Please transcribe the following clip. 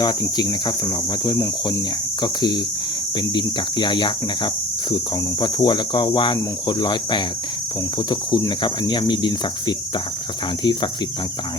ยอดจริงๆนะครับสำหรับวัดห้วยมงคลเนี่ยก็คือเป็นดินกักยายักษ์นะครับ สูตรของหลวงพ่อทวดแล้วก็ว่านมงคล108ผงพุทธคุณนะครับ อันนี้มีดินศักดิ์สิทธิ์จากสถานที่ศักดิ์สิทธิ์ต่าง